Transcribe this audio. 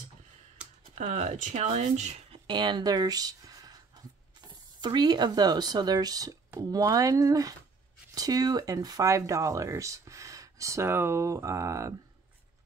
Challenge, and there's three of those. So there's 1, 2, and $5. So